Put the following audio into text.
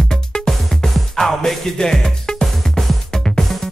I'll make you dance.